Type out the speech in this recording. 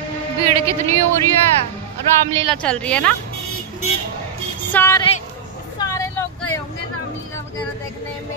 भीड़ कितनी हो रही है, रामलीला चल रही है ना, सारे लोग गए होंगे रामलीला वगैरह देखने।